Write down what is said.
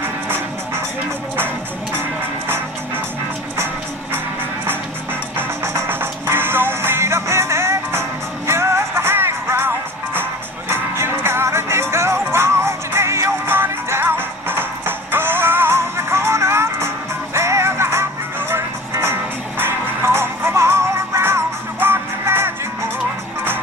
You don't need a penny just to hang around. But if you got a nickel, won't you lay your money down? Over on the corner, there's a happy noise. People come from all around to watch the magic boy.